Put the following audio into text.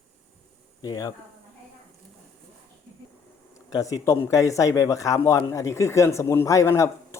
นี่ครับ ก็สิต้มไก่ใส่ใบมะขามอ่อน อันนี้คือเครื่องสมุนไพรมันครับ